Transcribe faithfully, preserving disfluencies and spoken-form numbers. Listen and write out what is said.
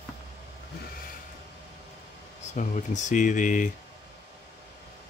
So we can see the